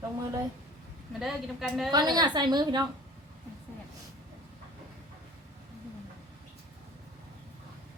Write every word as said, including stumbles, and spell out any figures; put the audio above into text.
ลงมือเลย มาเด้อกินน้ำกันเด้อ ขออนุญาตใส่มือพี่น้อง แซ่บ